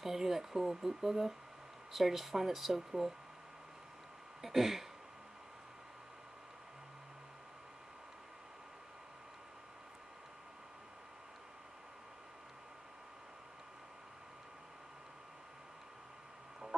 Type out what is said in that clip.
Gonna do that cool boot logo. So I just find that so cool.